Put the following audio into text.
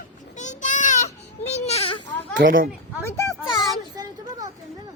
Bir de Mina. Tamam. Bu da sen. Sen YouTube'a da atıyorsun değil mi?